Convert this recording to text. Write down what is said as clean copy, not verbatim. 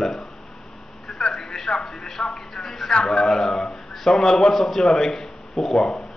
Plâtre. C'est ça, c'est une écharpe qui tient. Voilà. Ça, on a le droit de sortir avec. Pourquoi?